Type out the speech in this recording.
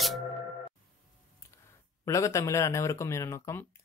உலகத் தமிழர் அனைவருக்கும் என் வணக்கம்.